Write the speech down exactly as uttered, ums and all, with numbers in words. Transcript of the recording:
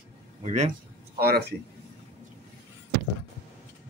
Muy bien, ahora sí.